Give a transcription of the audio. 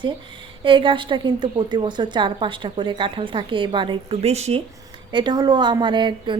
এই গাছটা কিন্তু প্রতি বছর 4-5টা করে কাঁঠাল থাকে, এবার একটু বেশি। এটা হলো আমার এক